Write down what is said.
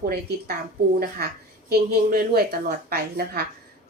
ผู้ใดติดตามปูนะคะเฮงๆรวยๆตลอดไปนะคะ